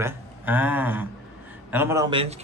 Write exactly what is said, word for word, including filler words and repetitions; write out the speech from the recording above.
ไหมอ่า แล้วเรามาลอง bench.